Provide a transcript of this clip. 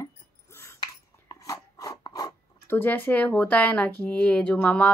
तो जैसे होता है ना कि ये जो मामा।